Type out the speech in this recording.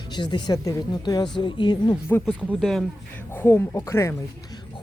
69. Ну, то я і, ну, випуск буде Home окремий.